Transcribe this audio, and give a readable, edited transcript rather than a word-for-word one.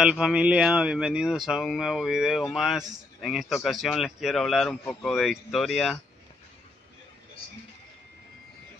Tal, familia? Bienvenidos a un nuevo video más. En esta ocasión les quiero hablar un poco de historia.